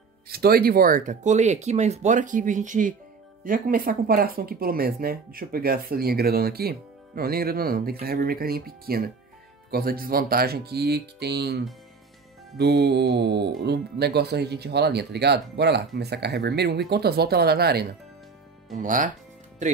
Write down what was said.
Estou de volta. Colei aqui, mas bora aqui pra gente já começar a comparação aqui pelo menos, né? Deixa eu pegar essa linha grandona aqui. Não, linha grandona não, tem que ser a vermelha com a linha pequena. Por causa da desvantagem aqui que tem do negócio onde a gente enrola a linha, tá ligado? Bora lá, começar com a raia vermelha, vamos ver quantas voltas ela dá na arena. Vamos lá. 3.